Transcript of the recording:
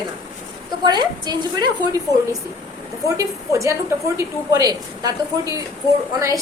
না। তো পরে চেঞ্জ করে 44 নিছি। তো 44, যে লোকটা 42 পরে তার তো 44 অনায়াসে।